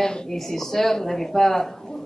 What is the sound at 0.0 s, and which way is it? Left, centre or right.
A man's voice, centre.